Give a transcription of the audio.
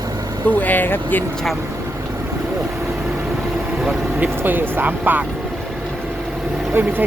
ตู้แอร์ครับเย็นฉ่ำโอ้ ดูครับริปเปอร์สามปาก เอ้ยไม่ใช่